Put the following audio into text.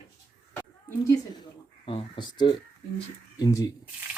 இஞ்சி சேர்த்துக்கலாம். ஃபஸ்ட்டு இஞ்சி. இஞ்சி.